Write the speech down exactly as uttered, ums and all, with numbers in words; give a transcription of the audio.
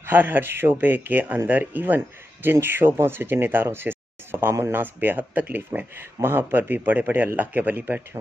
हर हर शोबे के अंदर, इवन जिन शोबों से, जिन इदारों से अवामुन्नास बेहद तकलीफ़ में, वहाँ पर भी बड़े बड़े अल्लाह के वली बैठे।